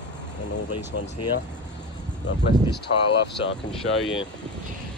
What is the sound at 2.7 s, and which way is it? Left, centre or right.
Speech, left.